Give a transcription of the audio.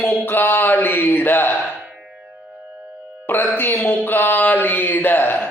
முக்காலீட, பிரதிமுகாலீட.